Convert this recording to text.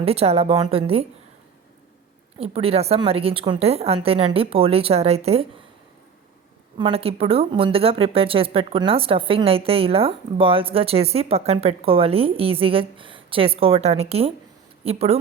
చాలా బాగుంటుంది. ఇప్పుడు ఈ రసం మరిగించుకుంటే అంతేనండి పోలీ చారు అయితే. మనకిప్పుడు ముందుగా ప్రిపేర్ చేసి పెట్టుకున్న స్టఫింగ్ అయితే ఇలా బాల్స్గా చేసి పక్కన పెట్టుకోవాలి ఈజీగా చేసుకోవటానికి. ఇప్పుడు.